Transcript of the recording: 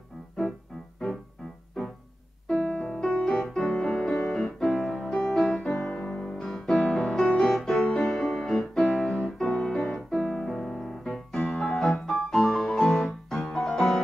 (no speech)